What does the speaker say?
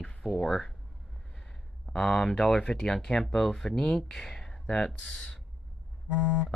4. $1.50 on Campho Phenique. That's.